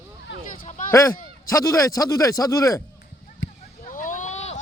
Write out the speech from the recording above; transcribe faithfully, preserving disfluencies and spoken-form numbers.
해. 차도 돼, 차도 돼, 차도 돼.